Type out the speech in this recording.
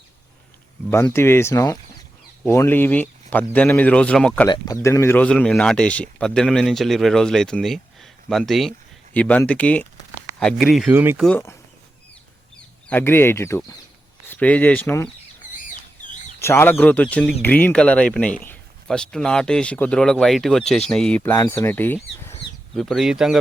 బంతి వేసినాం. ఓన్లీ ఇవి 18 రోజుల మొక్కలే. 18 రోజులు మేము నాటేసి 18 నుంచి 20 రోజులు అవుతుంది బంతి. ఈ బంతికి agri humic, agri 82 spray చేసినాం. చాలా గ్రోత్ వచ్చింది, గ్రీన్ కలర్ అయిపోయినాయి. ఫస్ట్ నాటేసి కొద్ది రోజులకు వైట్గా వచ్చేసినాయి ఈ ప్లాంట్స్ అనేటివి విపరీతంగా.